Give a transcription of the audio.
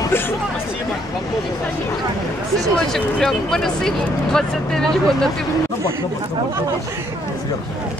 Спасибо вам тоже. Синочок прям, у мене син 29 років, а ти.